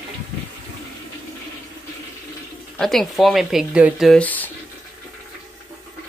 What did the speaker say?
I think Foreman Pig did this.